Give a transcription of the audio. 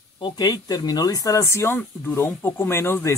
Ok, terminó la instalación, duró un poco menos de